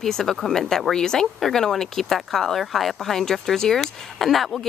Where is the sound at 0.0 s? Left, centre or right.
Centre.